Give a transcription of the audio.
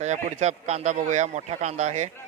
त्याच्या पुढचा कांदा बघूया, मोठा कांदा आहे.